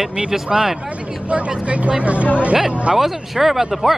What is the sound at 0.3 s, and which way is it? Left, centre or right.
Speech, centre.